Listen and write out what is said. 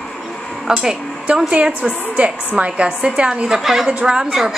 Okay, don't dance with sticks, Micah. Sit down, either play the drums or